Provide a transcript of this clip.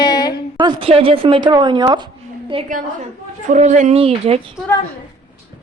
TC Simulator oynuyor. Frozen'ini yiyecek. Dur anne.